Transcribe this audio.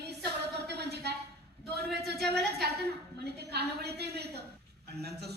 मी सगळं करते म्हणजे काय, दोन वेळचं जेवायलाच घालते ना, म्हणे ते खानावळीतही मिळतं. अण्णांचा.